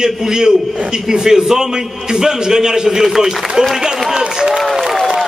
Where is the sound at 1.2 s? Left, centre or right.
Centre.